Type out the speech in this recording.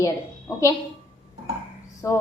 முடியாது. Okay, so.